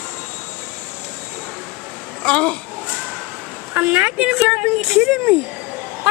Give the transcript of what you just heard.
Oh. I'm not gonna be kidding me.